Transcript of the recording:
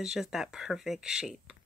It's just that perfect shape.